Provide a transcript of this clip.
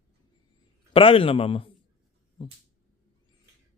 Правильно, мама?